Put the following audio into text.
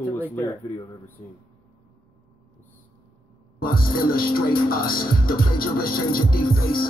Coolest lyric video I've ever seen. Us illustrate us. The plagiarists change it, deface.